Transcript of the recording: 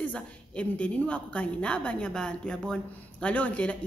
Emndenini wakho kanye nabanye abantu, uyabona. Ngaleyo ndlela.